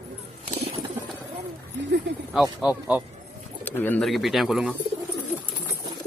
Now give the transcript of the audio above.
आओ आओ आओ, अभी अंदर की पेटियां खोलूंगा।